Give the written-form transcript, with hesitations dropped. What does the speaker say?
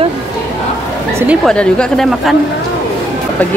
Sini pun ada juga kedai makan. Pergi.